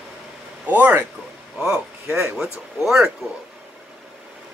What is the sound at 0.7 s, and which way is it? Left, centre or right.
Speech, right.